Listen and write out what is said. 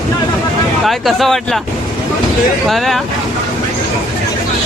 काय, कसं वाटला? अरे.